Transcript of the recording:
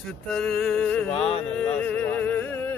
Suban Allah, Subhan.